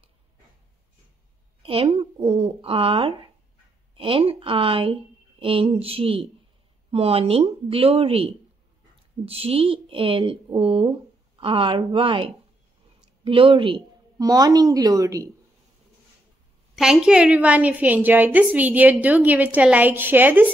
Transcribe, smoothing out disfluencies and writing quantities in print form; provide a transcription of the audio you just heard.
MORNING, morning glory. GLORY, glory, morning glory. Thank you everyone. If you enjoyed this video, do give it a like, share this